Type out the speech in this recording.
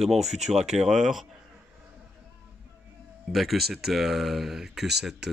Aux futurs acquéreurs que cette